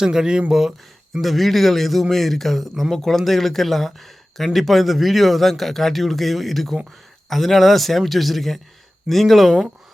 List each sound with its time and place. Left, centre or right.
0.0 s speech: centre
1.2 s speech: centre